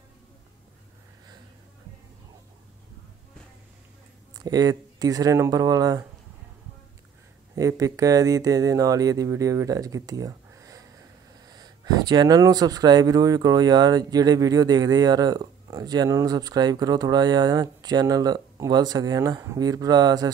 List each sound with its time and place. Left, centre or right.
4.4 s speech: centre
7.5 s speech: centre